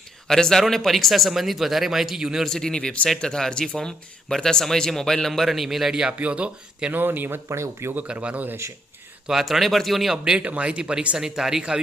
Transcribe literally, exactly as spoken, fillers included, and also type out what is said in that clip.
અરજદારોને પરીક્ષા સંબંધિત વધારે માહિતી યુનિવર્સિટીની વેબસાઇટ તથા અરજી ફોર્મ ભરતા સમયે જે મોબાઈલ નંબર અને ઈમેલ આઈડી આપ્યો હતો તેનો નિયમિતપણે ઉપયોગ કરવાનો રહેશે. તો આ ત્રણેય ભરતીઓની અપડેટ માહિતી, પરીક્ષાની તારીખ આવી.